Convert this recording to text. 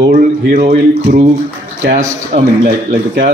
Whole heroine crew, cast, I mean, like the cast.